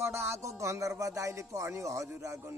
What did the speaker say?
आएको गन्धर्व दाइले पनि हजुरआको।